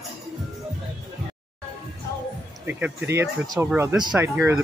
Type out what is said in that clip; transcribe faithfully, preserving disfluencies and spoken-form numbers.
We come to the entrance over on this side here of the